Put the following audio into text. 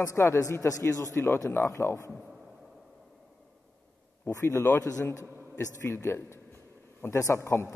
Ganz klar, der sieht, dass Jesus die Leute nachlaufen. Wo viele Leute sind, ist viel Geld. Und deshalb kommt